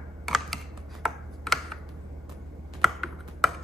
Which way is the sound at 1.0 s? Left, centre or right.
Centre.